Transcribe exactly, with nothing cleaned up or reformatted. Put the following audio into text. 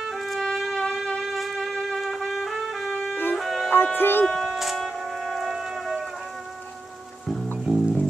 And I think.